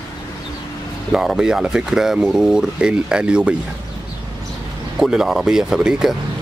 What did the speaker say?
العربية على فكرة مرور القليوبية، كل العربية فابريكا.